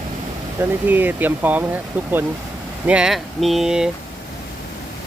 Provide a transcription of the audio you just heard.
เจ้าหน้าที่เตรียมพร้อมฮะทุกคนเนี่ยฮะมี